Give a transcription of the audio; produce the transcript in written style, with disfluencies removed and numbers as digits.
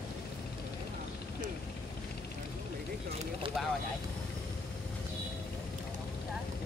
Mười ba mà vậy.